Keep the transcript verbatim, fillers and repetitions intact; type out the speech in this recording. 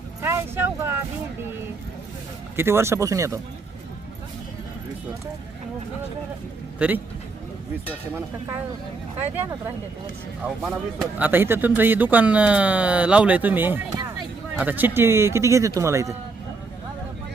काय शेवगा, भेंडी. किती वर्षापासून येतो? वीस वर्ष. तरी? वीस वर्ष म्हणा. तर काय काय ध्यानात राहिले ते वर्ष. अहो, म्हणा वीस वर्ष. आता इथं तुमचं हे दुकान अं, लावलंय तुम्ही, आता चिठ्ठी किती घेते तुम्हाला इथं?